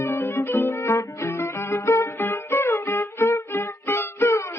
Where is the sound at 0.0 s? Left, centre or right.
Left.